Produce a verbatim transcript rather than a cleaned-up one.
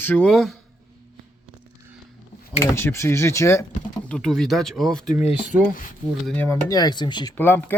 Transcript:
Ruszyło. O, jak się przyjrzycie, to tu widać, o, w tym miejscu. Kurde, nie mam, nie chcę mi się iść po lampkę.